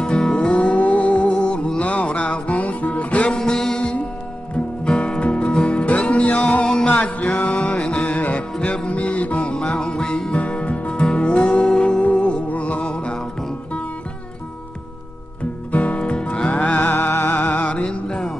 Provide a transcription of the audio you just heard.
Oh, Lord, I want you to help me. Help me on my journey. Help me on my way. Oh, Lord, I want you. Out and down.